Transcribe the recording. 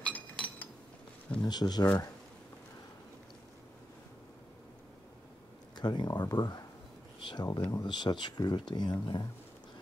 And this is our cutting arbor. It's held in with a set screw at the end there.